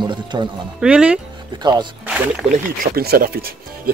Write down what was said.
Know that it turn on. Really? Because when the heat trap inside of it, you